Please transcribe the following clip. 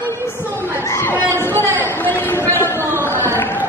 Thank you so much, you guys. What an incredible.